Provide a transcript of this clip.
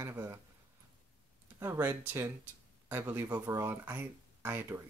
Kind of a red tint, I believe, overall, and I adore